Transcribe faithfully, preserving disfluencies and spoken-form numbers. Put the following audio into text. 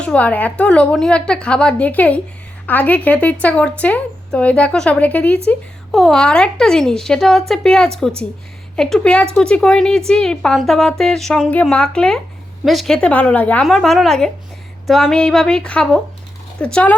আর এত লোভনীয় একটা খাবার দেখেই আগে খেতে ইচ্ছা করছে। তো এই দেখো সব রেখে দিয়েছি। ও আর একটা জিনিস, সেটা হচ্ছে পেঁয়াজ কুচি। একটু পেঁয়াজ কুচি করে নিয়েছি, এই পান্তা ভাতের সঙ্গে মাখলে বেশ খেতে ভালো লাগে, আমার ভালো লাগে। তো আমি এইভাবেই খাবো। তো চলো।